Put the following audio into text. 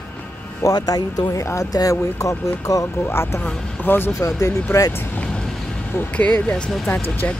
What are you doing out there? Wake up, wake up, go out and hustle for your daily bread. Okay, there's no time to check.